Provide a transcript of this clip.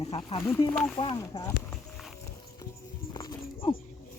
นะครับผ่านพื้นที่โล่งกว้างนะครับ